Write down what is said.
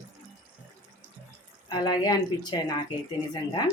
అలాగే అనిపించాయి నాకైతే నిజంగా.